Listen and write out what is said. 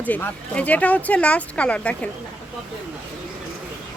এই যেটা হচ্ছে লাস্ট কালার দেখেন।